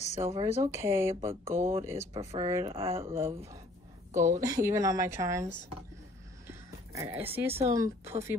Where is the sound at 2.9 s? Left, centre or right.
Centre.